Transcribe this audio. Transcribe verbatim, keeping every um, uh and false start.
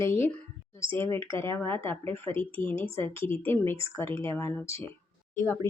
લઈએ. તો સેવ એડ કર્યા બાદ આપણે ફરીથી એને સરખી રીતે મિક્સ કરી લેવાનું છે. સેવ આપણી.